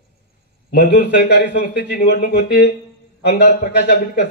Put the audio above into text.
मजूर सहकारी संस्थेची निवडणूक होती. आमदार प्रकाश आंबेडकर.